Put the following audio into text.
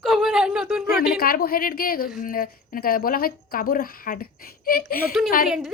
খবর আর নতুন হ্যাঁ, মানে প্রোটিন। কার্বোহাইড্রেটকে মানে বলা হয় কার্বোহাইড। নতুন নিউট্রিয়েন্ট।